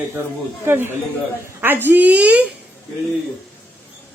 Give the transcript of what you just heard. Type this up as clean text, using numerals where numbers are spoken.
टरबूज, कलिंगड. आजी. केळी.